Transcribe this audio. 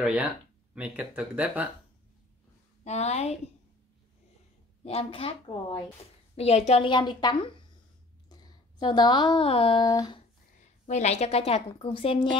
Rồi á, mày kết thúc đẹp á. Đấy, Liam khác rồi. Bây giờ cho Liam đi tắm. Sau đó quay lại cho cả nhà cùng xem nha.